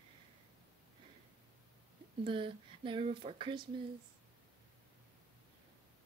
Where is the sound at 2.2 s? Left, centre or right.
Centre.